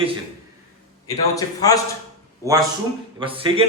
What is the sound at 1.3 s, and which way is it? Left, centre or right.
Speech, centre.